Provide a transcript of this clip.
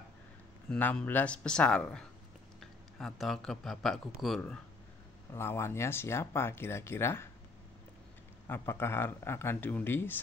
16 besar atau ke babak gugur. Lawannya siapa kira-kira? Apakah akan diundi?